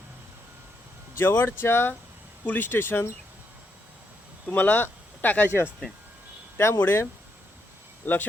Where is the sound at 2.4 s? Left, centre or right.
Left.